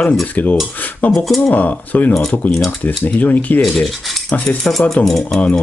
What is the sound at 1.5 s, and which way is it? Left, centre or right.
Speech, left.